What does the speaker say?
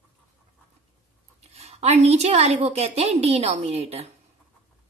और नीचे वाले को कहते हैं डिनोमिनेटर।